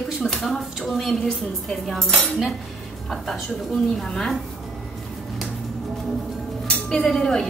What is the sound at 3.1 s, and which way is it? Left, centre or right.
A woman's voice, centre.